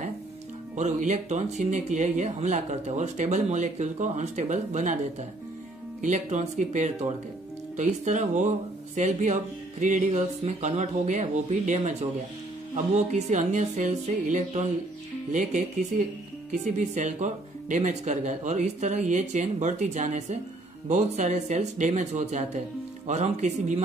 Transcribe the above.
है और इलेक्ट्रॉन छीनने के लिए ये हमला करता है और स्टेबल मॉलिक्यूल को अनस्टेबल बना देता है इलेक्ट्रॉन्स की पेड़ तोड़ के। तो इस तरह वो सेल भी अब फ्री रेडिकल्स में कन्वर्ट हो गया, वो भी डैमेज हो गया। अब वो किसी अन्य सेल से इलेक्ट्रॉन लेके किसी भी सेल को डैमेज कर गया और इस तरह ये चेन बढ़ती जाने से बहुत सारे सेल्स डैमेज हो जाते हैं और हम किसी बीमारी।